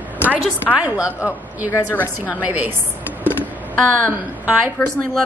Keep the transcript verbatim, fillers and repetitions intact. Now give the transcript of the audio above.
I just, I love, oh, you guys are resting on my vase. Um, I personally love